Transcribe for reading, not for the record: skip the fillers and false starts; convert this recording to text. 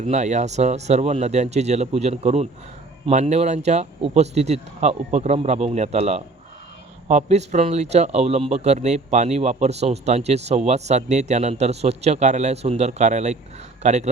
गिरणा यासह सर्व नद्यांचे जलपूजन करून मान्यवरांच्या उपस्थितीत हा उपक्रम राबवण्यात आला. ऑफिस प्रणालीचा अवलंब करणे, पाणी वापर संस्थांचे संवाद साधणे, त्यानंतर स्वच्छ कार्यालय सुंदर कार्यालय कार्यक्रम.